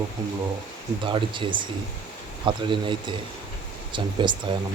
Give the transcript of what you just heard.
రూపంలో దాడి చేసి అతడినైతే చంపేస్తాయన్నమాట.